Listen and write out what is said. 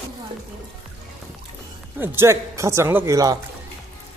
Jack kha chang lawk ila.